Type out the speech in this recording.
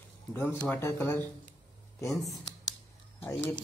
Doms water colour pens. आइए।